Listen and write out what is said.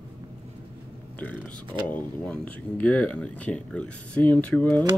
There's all the ones you can get. I know you can't really see them too well.